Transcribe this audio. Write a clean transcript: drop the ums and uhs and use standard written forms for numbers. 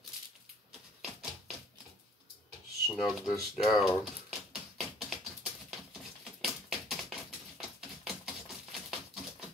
Snug this down.